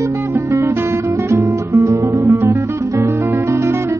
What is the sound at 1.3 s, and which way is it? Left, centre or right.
Guitar, right.